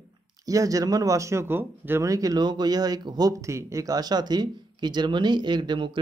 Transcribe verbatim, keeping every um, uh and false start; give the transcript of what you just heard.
यह जर्मन वासियों को, जर्मनी के लोगों को यह एक होप थी, एक आशा थी कि जर्मनी एक डेमोक्रेटिक।